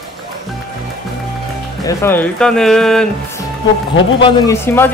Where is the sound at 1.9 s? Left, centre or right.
Centre.